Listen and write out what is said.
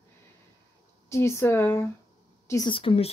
Dieses Gemüse.